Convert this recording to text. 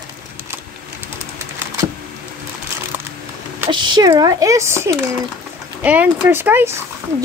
Ashera is here. And first, guys,